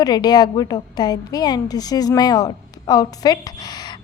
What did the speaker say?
Ready ಆಗಿಬಿಟ್ಟು ಹೋಗ್ತಾ ಇದ್ವಿ. And this is my outfit.